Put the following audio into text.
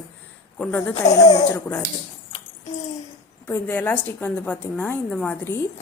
கொண்டு வந்து தையலை முடிச்சிடக்கூடாது. இப்போ இந்த எலாஸ்டிக் வந்து பார்த்திங்கன்னா இந்த மாதிரி.